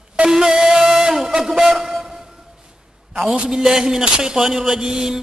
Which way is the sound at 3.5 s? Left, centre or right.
Centre.